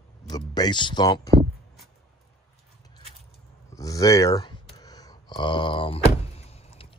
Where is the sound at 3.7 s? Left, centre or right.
Centre.